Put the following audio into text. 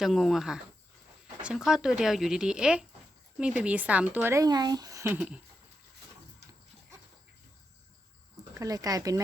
จะงงอะค่ะ ฉันคลอดตัวเดียวอยู่ดีๆ เอ๊ะ มีเบบีสามตัวได้ไง ก็เลยกลายเป็นแม่